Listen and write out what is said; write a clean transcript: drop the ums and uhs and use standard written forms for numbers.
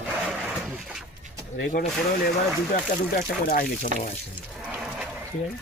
রেকর্ডে পড়ে হলে এবারে দুটো একটা দুটো একটা করে আসবে ছোটো মাছ, ঠিক আছে।